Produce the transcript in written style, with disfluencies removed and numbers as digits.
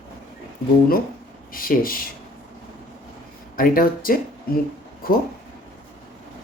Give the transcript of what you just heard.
গৌণ শেষ, আর এটা হচ্ছে মুখ্য।